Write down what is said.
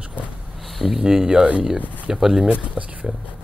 Je crois. Il y a pas de limite à ce qu'il fait.